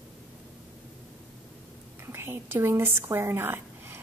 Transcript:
Okay, doing the square knot.